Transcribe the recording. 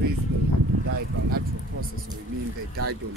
Trees, they had to die by natural process. We mean they died on.